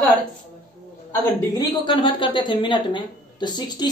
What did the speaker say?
अगर डिग्री को कन्वर्ट करते थे मिनट में तो 60।